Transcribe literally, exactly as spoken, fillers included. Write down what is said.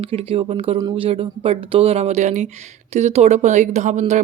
खिडकी ओपन करून उजेड पडतो घरामध्ये आणि तिथे थोडं प एक दहा पंधरा.